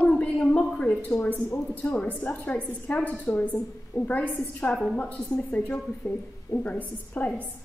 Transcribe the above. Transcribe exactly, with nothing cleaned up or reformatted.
Than being a mockery of tourism or the tourist, Laterex's counter-tourism embraces travel much as mythogeography embraces place.